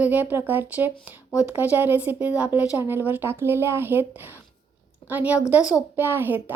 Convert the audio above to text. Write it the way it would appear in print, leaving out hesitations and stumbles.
वेगवेगळ्या प्रकारचे मोदकाच्या रेसिपीज आपल्या चॅनलवर टाकलेल्या आहेत आणि अगदी सोप्या आहेत.